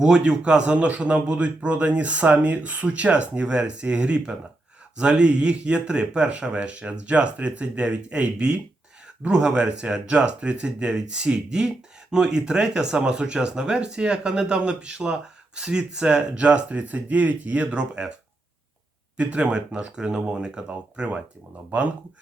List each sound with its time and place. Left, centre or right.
0.0 s a man's voice: centre
19.1 s speech: centre